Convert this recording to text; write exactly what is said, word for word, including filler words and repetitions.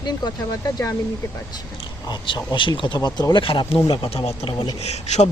কথাবার্তা যা আমি নিতে পারছি না। আচ্ছা, অশ্লীল কথাবার্তা বলে, খারাপ নোংরা কথাবার্তা বলে সব।